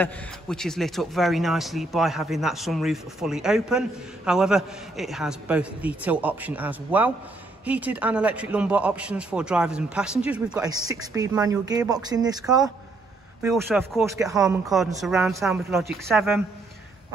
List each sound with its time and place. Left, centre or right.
0.0 s speech: centre